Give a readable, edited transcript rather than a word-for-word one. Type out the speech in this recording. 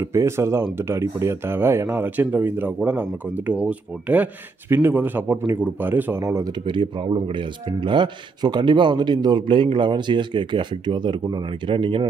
Phasor தான் வந்துட்டு அடிப்படையாக தேவை. ஏன்னா ரச்சின் ரவீந்திரா கூட நமக்கு வந்துட்டு ஓவர்ஸ் போட்டு ஸ்பின்னுக்கு வந்து சப்போர்ட் பண்ணி கொடுப்பாரு. ஸோ அதனால் வந்துட்டு பெரிய ப்ராப்ளம் கிடையாது ஸ்பின்னில். ஸோ கண்டிப்பாக வந்துட்டு இந்த ஒரு பிளேயிங் 11 சிஎஸ்கேக்கு எஃபெக்டிவாக தான் இருக்கும்னு நான் நினைக்கிறேன். நீங்கள் என்ன